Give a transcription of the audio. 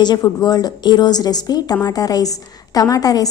Food world. ఈరోజు recipe టమాటా rice. టమాటా rice.